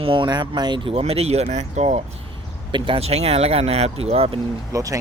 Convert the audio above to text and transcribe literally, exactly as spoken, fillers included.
โมงนะครับ ไม่ถือว่าไม่ได้เยอะนะ ก็ เป็นการใช้งานแล้วกันนะครับ ถือว่าเป็นรถใช้